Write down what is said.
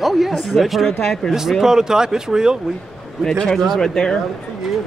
Oh yeah. This is a prototype. This is the prototype. It's real. We test drive it right there.